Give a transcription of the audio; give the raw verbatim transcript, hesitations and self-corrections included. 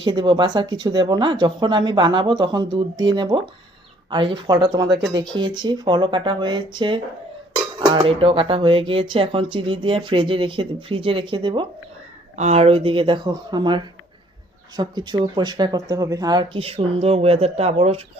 দেবো, বাস আর কিছু দেবো না। যখন আমি বানাবো তখন দুধ দিয়ে নেব। আর এই যে ফলটা তোমাদেরকে দেখিয়েছি, ফলও কাটা হয়েছে আর এটাও কাটা হয়ে গিয়েছে। এখন চিনি দিয়ে ফ্রিজে রেখে ফ্রিজে রেখে দেবো। আর ওইদিকে দেখো আমার সব কিছু পরিষ্কার করতে হবে। আর কি সুন্দর ওয়েদারটা আবারও।